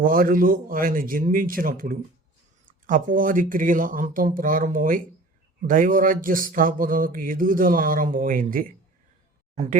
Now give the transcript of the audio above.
వారిలో ఆయన జన్మించినప్పుడు అపవాది క్రియల అంతం ప్రారంభమై దైవరాజ్య స్థాపనకు ఎదుగుదల ఆరంభమైంది. అంటే.